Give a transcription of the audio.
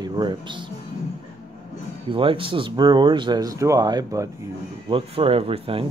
Rips. He likes his Brewers, as do I, but you look for everything.